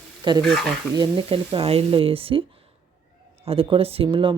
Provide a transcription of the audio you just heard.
కరివేపాకు ఇవన్నీ కలిపి ఆయిల్లో వేసి అది కూడా సిమ్లో.